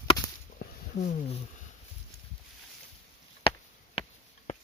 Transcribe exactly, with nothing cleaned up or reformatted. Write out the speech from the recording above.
Hmm.